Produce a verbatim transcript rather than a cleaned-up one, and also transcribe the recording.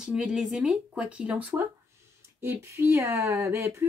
De les aimer, quoi qu'il en soit. Et puis, euh, ben, plus